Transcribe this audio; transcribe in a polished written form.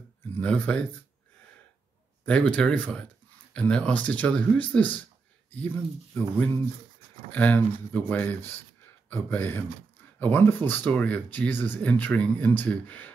No faith. They were terrified, and they asked each other, "Who's this? Even the wind and the waves obey him." A wonderful story of Jesus entering into